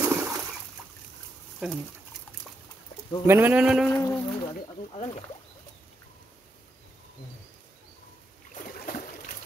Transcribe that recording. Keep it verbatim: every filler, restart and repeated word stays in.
Men men men men men.